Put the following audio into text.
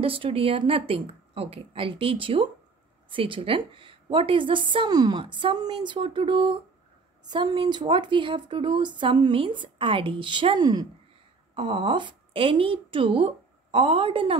Understood here? Nothing. Okay, I'll teach you. See children, what is the sum? Sum means what to do? Sum means what we have to do? Sum means addition of any two odd